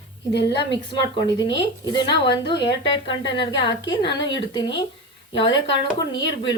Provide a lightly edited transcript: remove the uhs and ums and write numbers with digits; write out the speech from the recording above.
ಇದೆಲ್ಲ ಮಿಕ್ಸ್ ಮಾಡ್ಕೊಂಡಿದ್ದೀನಿ. ಇದನ್ನು ಒಂದು ಏರ್ ಟೈಟ್ ಕಂಟೈನರ್ಗೆ ಹಾಕಿ ನಾನು ಇಡ್ತೀನಿ. ಯಾವುದೇ ಕಾರಣಕ್ಕೂ ನೀರು.